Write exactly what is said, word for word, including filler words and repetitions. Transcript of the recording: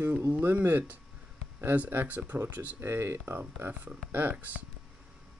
Limit as x approaches a of f of x.